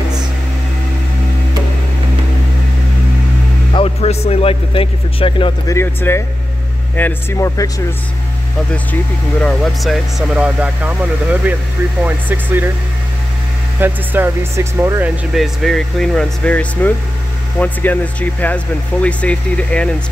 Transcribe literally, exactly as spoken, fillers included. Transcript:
I would personally like to thank you for checking out the video today, and to see more pictures of this Jeep, you can go to our website, summit auto dot com. Under the hood, we have a three point six liter Pentastar V six motor. Engine bay is very clean, runs very smooth. Once again, this Jeep has been fully safetied and inspected.